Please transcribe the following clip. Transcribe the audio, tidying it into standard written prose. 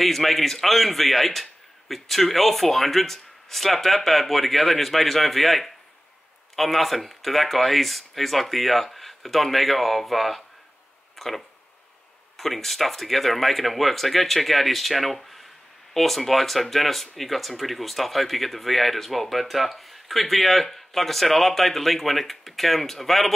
He's making his own V8 with two L400s. Slap that bad boy together and he's made his own V8. I'm nothing to that guy. He's like the Don Mega of kind of putting stuff together and making them work. So go check out his channel. Awesome bloke. So Dennis, you got some pretty cool stuff. Hope you get the V8 as well. But quick video. Like I said, I'll update the link when it becomes available.